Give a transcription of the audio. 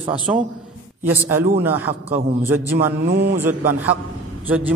Fason, يسألونا حقهم, zot dimann nou zot bann haq, zot dimann